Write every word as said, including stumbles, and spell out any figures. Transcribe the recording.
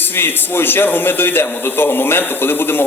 В свою чергу ми дійдемо до того моменту, коли будемо.